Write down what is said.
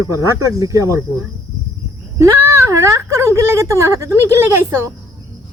রাগ রাখলি কি আমার উপর? না, রাগ করুম কি লেগে তোমার হাতে? তুমি কি লেগাইছো?